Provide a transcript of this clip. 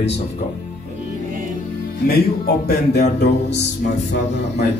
Grace of God. Amen. May you open their doors, my Father, my